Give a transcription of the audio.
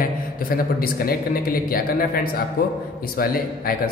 तो फ्रेंड्स आपको डिस्कनेक्ट करने के लिए क्या करना है फ्रेंड्स, आपको इस वाले आइकन।